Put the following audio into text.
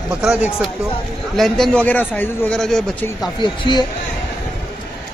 बकरा देख सकते हो, लेंथ एंड वगैरह साइजेस वगैरह जो है बच्चे की काफ़ी अच्छी है।